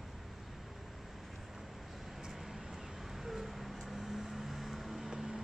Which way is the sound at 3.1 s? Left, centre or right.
Centre.